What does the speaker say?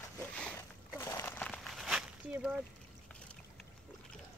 Go. See you, bud.